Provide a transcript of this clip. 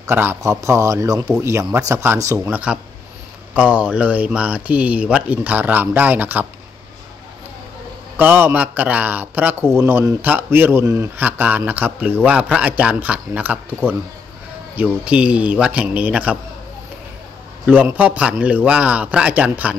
กราบขอพรหลวงปู่เอี่ยมวัดสะพานสูงนะครับ ก็เลยมาที่วัดอินทารามได้นะครับ ก็มากราบพระครูนนทวิรุณหการนะครับ หรือว่าพระอาจารย์ผันนะครับ ทุกคน อยู่ที่วัดแห่งนี้นะครับ หลวงพ่อผันหรือว่าพระอาจารย์ผัน